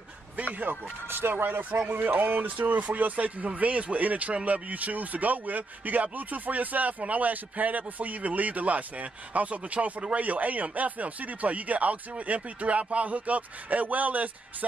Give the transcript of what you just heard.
Vehicle. Step right up front with me on the steering for your sake and convenience with any trim level you choose to go with. You got Bluetooth for your cell phone. I will actually pair that before you even leave the lot stand. Also control for the radio, AM, FM, CD player. You get auxiliary MP3 iPod hookups as well as